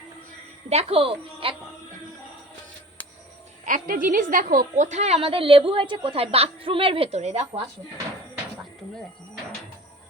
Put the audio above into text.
দেখো একটা জিনিস দেখো, কোথায় আমাদের লেবু হয়েছে, কোথায় বাথরুমের ভেতরে। দেখো আসো, বাথরুমে দেখো।